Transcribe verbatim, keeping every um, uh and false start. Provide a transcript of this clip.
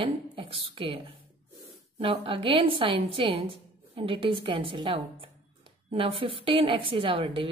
X square. Now again sign change and it is cancelled out. Now fifteen x is our dividend.